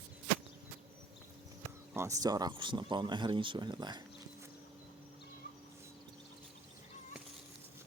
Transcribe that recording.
А з цього ракурсу, напевно, найгарніше виглядає.